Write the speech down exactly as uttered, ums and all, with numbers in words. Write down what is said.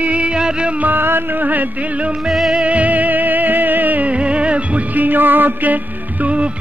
अरमान है दिल में, खुशियों के तूफान।